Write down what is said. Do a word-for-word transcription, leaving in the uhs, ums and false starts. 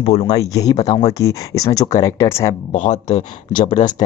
बोलूँगा, यही बताऊँगा कि इसमें जो करेक्टर्स हैं बहुत ज़बरदस्त है।